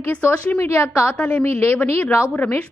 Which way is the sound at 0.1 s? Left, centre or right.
Left.